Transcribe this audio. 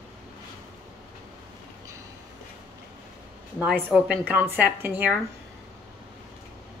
Nice open concept in here.